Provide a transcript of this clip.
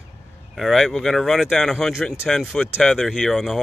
All right, we're going to run it down 110-foot tether here on the